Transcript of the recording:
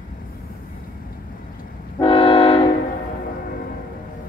(no speech)